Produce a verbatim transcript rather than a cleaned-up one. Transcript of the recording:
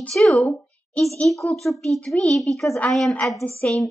two is equal to P three because I am at the same